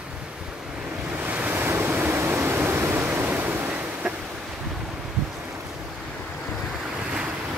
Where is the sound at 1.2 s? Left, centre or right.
Right.